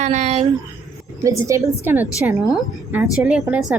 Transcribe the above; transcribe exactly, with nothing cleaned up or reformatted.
Channel. Vegetables కని వచ్చాను. Actually అక్కడ.